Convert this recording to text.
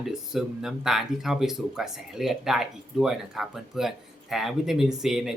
ดูดซึมน้ำตาลที่เข้าไปสู่กระแสเลือดได้อีกด้วยนะครับเพื่อนๆ แถมวิตามินซีใน